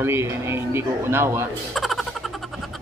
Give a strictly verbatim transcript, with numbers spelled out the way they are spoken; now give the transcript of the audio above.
Hindi ko unawa.